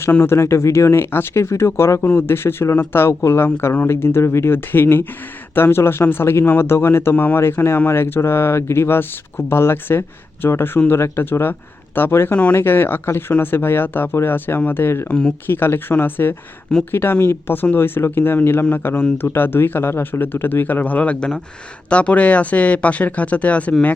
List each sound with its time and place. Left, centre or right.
0.0 s speech: left